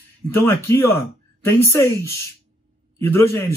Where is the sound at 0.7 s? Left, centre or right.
Centre.